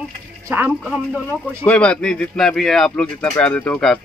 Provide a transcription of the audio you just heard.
हम दोनों कोशिश। कोई बात नहीं, जितना भी है आप लोग जितना प्यार देते हो काफी।